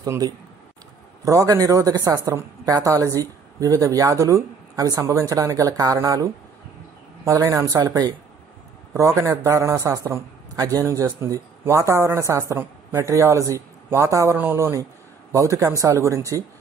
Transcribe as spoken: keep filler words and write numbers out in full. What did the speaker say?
చేస్తుంది. రోగ నిరోధక శాస్త్రం ప్యాథాలజీ వివిధ వ్యాధులు, అవి సంభవించడానికి గల కారణాలు మొదలైన అంశాలపై రోగ నిర్ధారణ శాస్త్రం అధ్యయనం చేస్తుంది. వాతావరణ శాస్త్రం మెట్రియాలజీ వాతావరణంలోని భౌతిక అంశాల గురించి.